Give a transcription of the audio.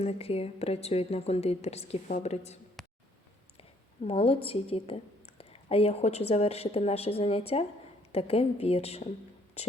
Працюють на кондитерській фабриці? Молодці, діти! А я хочу завершити наше заняття таким віршем.